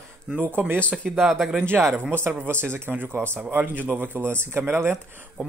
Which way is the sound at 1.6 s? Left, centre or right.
Right.